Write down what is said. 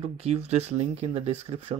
To give this link in the description.